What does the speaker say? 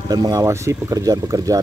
Dan mengawasi pekerjaan-pekerjaan.